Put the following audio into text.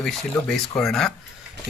Whistle ಬೇಯಿಸ್ಕೊಳ್ಳೋಣ.